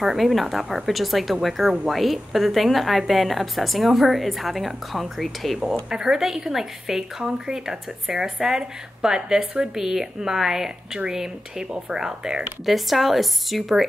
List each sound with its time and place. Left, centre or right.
0.0 s a woman's voice: centre
5.9 s a woman's voice: centre
12.6 s a woman's voice: centre